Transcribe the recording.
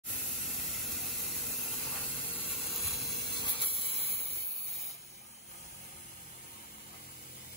(no speech)